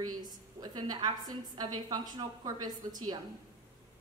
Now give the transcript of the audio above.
Within the absence of a functional corpus luteum.